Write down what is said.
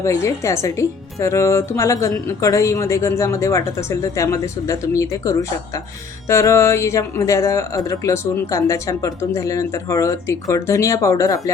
पाहिजे त्यासाठी. तर तुम्हाला कढईमध्ये, गंजामध्ये वाटत असेल तर त्यामध्ये सुद्धा तुम्ही इथे करू शकता. तर याच्यामध्ये आता अद्रक, लसूण, कांदा छान परतून झाल्यानंतर हळद, तिखट, धनिया पावडर आपल्या.